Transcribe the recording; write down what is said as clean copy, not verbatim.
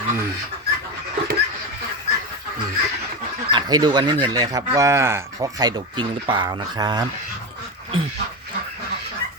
อัดให้ดูกันเห็นๆเลยครับว่าเขาไข่ดกจริงหรือเปล่านะครับ